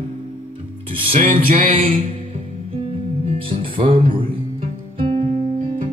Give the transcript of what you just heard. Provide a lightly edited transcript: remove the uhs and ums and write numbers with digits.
To St. James Infirmary.